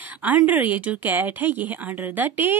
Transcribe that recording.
Under, ये जो cat है ये है under the table.